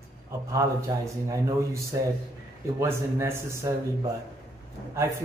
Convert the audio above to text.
Apologizing. I know you said it wasn't necessary, but I feel.